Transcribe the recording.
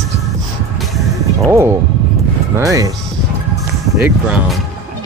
Oh, nice. Big brown.